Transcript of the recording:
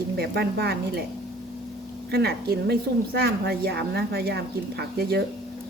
กินแบบบ้านๆนี่แหละ ขนาดกินไม่ซุ่มซ่ามพยายามนะ พยายามกินผักเยอะๆ